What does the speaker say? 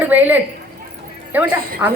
వేయలేదు. ఏమంటే?